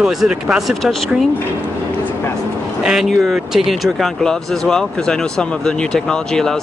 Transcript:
Is it a capacitive touchscreen? It's a capacitive. And you're taking into account gloves as well? Because I know some of the new technology allows